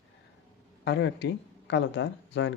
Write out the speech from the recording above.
আরও একটি কালো তার জয়েন।